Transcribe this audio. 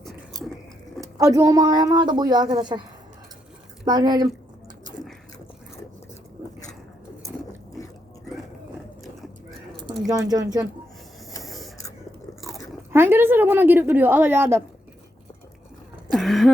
Acı olmayanlar da bu yiyor arkadaşlar. Ben yedim. Can can can. Hangi sıra bana girip duruyor? Al hadi adam.